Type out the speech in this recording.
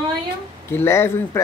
Que leve o